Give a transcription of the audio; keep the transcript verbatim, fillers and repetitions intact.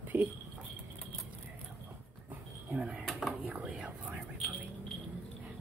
Puppy. Him and I are being equally helpful, aren't we, puppy?